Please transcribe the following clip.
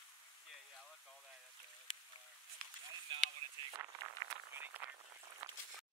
Yeah, I left all that in the car. I did not want to take wedding camera.